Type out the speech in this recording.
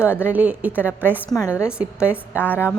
ಅದರಲ್ಲಿ ಈ ಥರ ಪ್ರೆಸ್ ಮಾಡಿದ್ರೆ ಸಿಪ್ಪೆ ಆರಾಮ.